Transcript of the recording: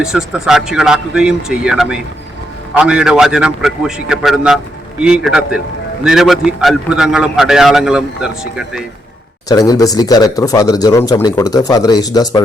വിശ്വസ്ത സാക്ഷികളാക്കുകയും ചെയ്യണമേ. അങ്ങയുടെ വചനം പ്രഘോഷിക്കപ്പെടുന്ന ഈ ഇടത്തിൽ നിരവധി അത്ഭുതങ്ങളും അടയാളങ്ങളും ദർശിക്കട്ടെ. ചടങ്ങിൽ basilica rector father Jerome Chamanikodath, father Yesudas.